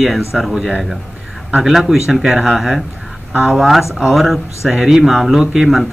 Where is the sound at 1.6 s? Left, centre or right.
Centre.